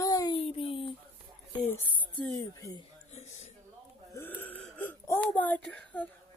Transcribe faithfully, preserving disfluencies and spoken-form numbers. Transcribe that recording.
Baby is stupid. Oh my god.